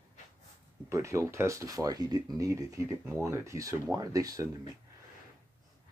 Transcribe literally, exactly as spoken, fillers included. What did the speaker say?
But he'll testify he didn't need it. He didn't want it. He said, why are they sending me?